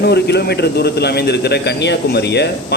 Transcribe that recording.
200 kilometre தூரத்தில் அமைந்திருக்கிற கன்னியாகுமரியை